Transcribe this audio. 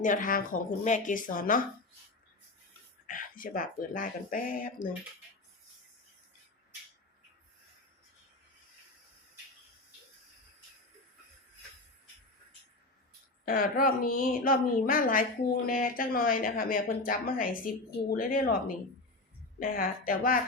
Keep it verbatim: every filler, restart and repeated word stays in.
แนวทางของคุณแม่เกสรเนาะ อ่ะฉบับเปิดไลน์กันแป๊บหนึ่ง อ่ารอบนี้รอบนี้มาหลายคู่แน่จักหน่อยนะคะ แม่เพิ่นจับมาให้สิบคู่เลยได้รอบนี้ นะคะ แต่ว่า